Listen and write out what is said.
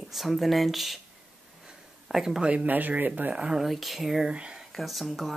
Something inch. I can probably measure it, but I don't really care. Got some glass.